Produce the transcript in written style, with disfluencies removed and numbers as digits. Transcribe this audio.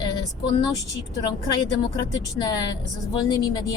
skłonności, którą kraje demokratyczne z wolnymi mediami.